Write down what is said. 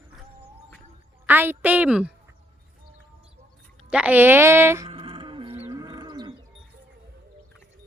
ไอติม จะเอ